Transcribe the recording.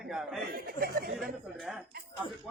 ஏய், நீ தானே சொல்ற. அப்படி.